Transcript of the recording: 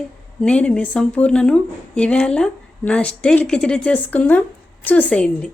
నేను మీ సంపూర్ణను. ఈవేళ నా స్టైల్ కిచిడి చేసుకుందాం, చూసేయండి.